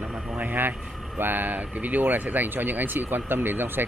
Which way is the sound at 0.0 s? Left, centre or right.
Right.